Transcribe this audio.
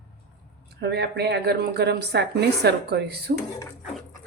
હવે આપણે આ ગરમ ગરમ શાકને સર્વ કરીશું.